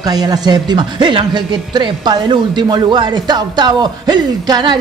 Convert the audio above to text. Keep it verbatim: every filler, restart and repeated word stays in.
Cae a la séptima, el Ángel que trepa del último lugar, está octavo, el Canario.